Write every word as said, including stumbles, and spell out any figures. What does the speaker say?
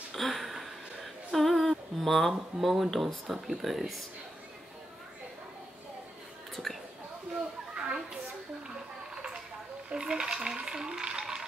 Mom mode, don't stop, you guys. It's okay. No, ice cream. Is it frozen?